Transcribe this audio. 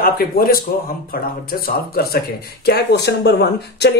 आपके क्वेरीज को हम फटाफट से सॉल्व कर सकें। क्या है क्वेश्चन नंबर 1, चलिए।